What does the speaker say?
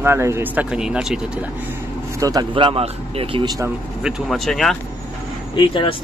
No ale że jest tak, a nie inaczej, to tyle. To tak w ramach jakiegoś tam wytłumaczenia. I teraz